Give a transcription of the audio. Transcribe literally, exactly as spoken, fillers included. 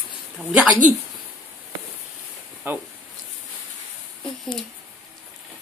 Taurai. Au.